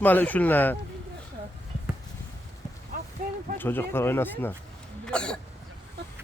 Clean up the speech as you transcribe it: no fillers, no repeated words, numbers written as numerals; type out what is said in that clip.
Malı üşünle. Aferin. Çocuklar oynasınlar.